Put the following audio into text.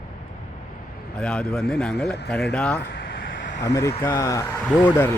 அதாவது வந்து நாங்கள் கனடா அமெரிக்கா போர்டரில்.